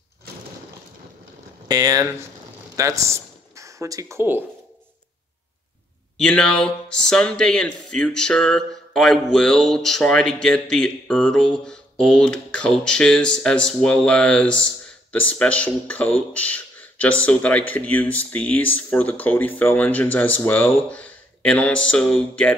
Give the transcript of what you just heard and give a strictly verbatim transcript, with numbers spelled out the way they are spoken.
And that's pretty cool. You know, someday in future, I will try to get the Ertl old coaches as well as the special coach, just so that I could use these for the Cody Fell engines as well, and also get